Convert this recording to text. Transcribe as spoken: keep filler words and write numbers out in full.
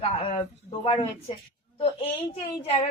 ডোবা রয়েছে। তো এই যে এই জায়গা।